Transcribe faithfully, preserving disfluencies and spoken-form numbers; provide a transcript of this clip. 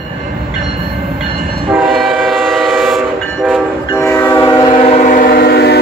(no speech)